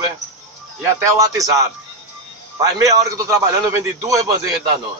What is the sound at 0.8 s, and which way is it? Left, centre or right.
A man's voice, centre.